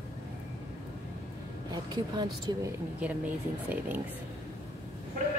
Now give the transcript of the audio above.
Add coupons to it and you get amazing savings.